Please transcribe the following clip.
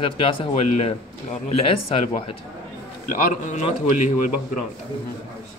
قياسه هو ال S -1، ال R naught هو اللي هو ال background.